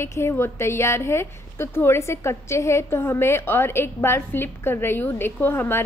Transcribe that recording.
है वो तैयार है। तो थोड़े से कच्चे हैं तो हमें और एक बार फ्लिप कर रही हूँ। देखो हमारे।